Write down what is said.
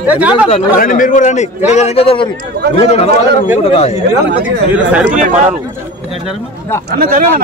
రండి, మీరు కూడా రండి. మీరు సైడ్ పడరు.